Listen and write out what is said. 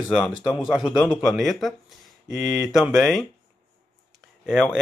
Estamos ajudando o planeta e também é